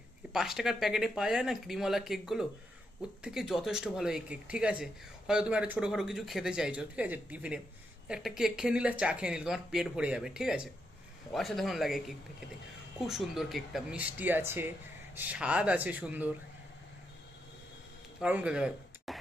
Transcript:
5 টাকার প্যাকেটে পাওয়া যায় না ক্রিমওয়ালা কেকগুলো, ওর থেকে যথেষ্ট ভালো এই কেক, ঠিক আছে। হয়তো তুমি একটা ছোটোখাটো কিছু খেতে চাইছো, ঠিক আছে, টিফিনে একটা কেক খেয়ে নিলে, চা খেয়ে নিলে তোমার পেট ভরে যাবে, ঠিক আছে। অসাধারণ লাগে কেকটা খেতে, খুব সুন্দর কেকটা, মিষ্টি আছে, স্বাদ আছে সুন্দর, দারুণ খেতে হয়।